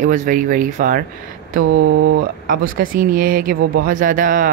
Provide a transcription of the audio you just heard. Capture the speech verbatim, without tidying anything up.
It was very very far. तो अब उसका सीन ये है कि वो बहुत ज़्यादा।